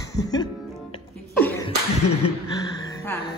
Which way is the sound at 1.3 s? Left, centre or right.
Centre.